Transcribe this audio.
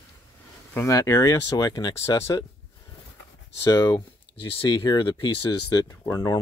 from that area so I can access it. So as you see here, the pieces that were